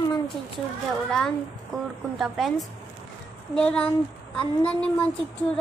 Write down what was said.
మంచిగా చూడు దేవుడా అని కోరుకుంటా ఫ్రెండ్స్. దేవుడు అందరినీ మంచిగా చూడు.